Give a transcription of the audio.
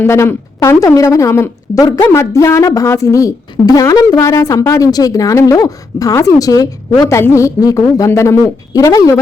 వందనం. 19వ నామం దుర్గ మధ్యాహ్న భాసిని. ధ్యానం ద్వారా సంపాదించే జ్ఞానంలో భాసించే ఓ తల్లి నీకు వందనము. 20వ